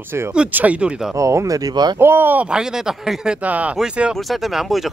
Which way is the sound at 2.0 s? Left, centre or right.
Right.